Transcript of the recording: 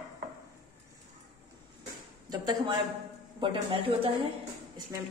जब तक हमारा बटर मेल्ट होता है, इसमें।